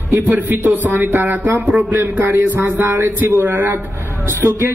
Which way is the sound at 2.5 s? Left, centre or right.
Right.